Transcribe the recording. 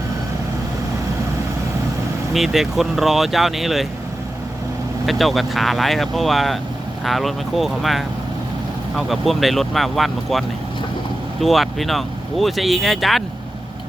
มีแต่คนรอเจ้านี้เลย กระเจ้ากระถาหลายครับ เพราะว่าถารถไมคโครเขามาครับ เอากับพ่วมได้รถมาว่านมาก่อนนี่ จวดพี่น้องโอ้ใช่อีกนะอาจารย์